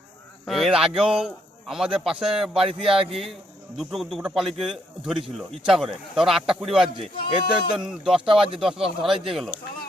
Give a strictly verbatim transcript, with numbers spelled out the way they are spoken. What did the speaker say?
এর আগেও আমাদের পাশের বাড়িতে আর কি দুটো দুটো পালিকে ধরেছিল ইচ্ছা করে, তখন আটটা কুড়ি বাজছে, এতে তো দশটা বাজছে, দশটা দশটা ধরাইতে গেল।